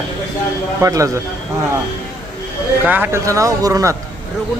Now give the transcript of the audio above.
पाटलाचं. हां. काय हॉटेलचं नाव? गुरुनाथ. रघु.